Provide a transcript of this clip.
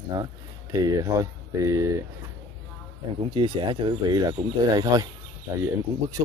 Đó thì thôi thì em cũng chia sẻ cho quý vị là cũng tới đây thôi, tại vì em cũng bức xúc.